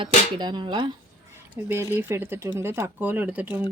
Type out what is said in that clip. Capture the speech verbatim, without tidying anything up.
അകത്തേക്ക് ഇടാനുള്ള bay leaf എടുത്തിട്ടുണ്ട്, തക്കോലം എടുത്തിട്ടുണ്ട്.